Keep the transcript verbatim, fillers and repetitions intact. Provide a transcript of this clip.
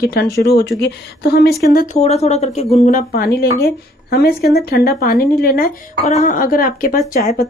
की ठंड शुरू हो चुकी है। तो हम इसके अंदर थोड़ा थोड़ा करके गुनगुना पानी लेंगे। हमें इसके अंदर ठंडा पानी नहीं लेना है। और हाँ, अगर आपके पास चाय पत्ती